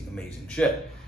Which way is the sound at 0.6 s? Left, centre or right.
Centre.